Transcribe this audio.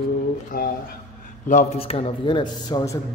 love this kind of units. So it's a